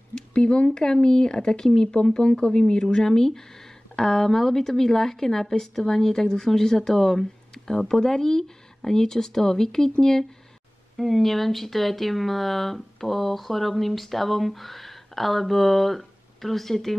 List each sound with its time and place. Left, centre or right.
0.3 s speech: left; by 10.2 s centre
11.0 s speech: centre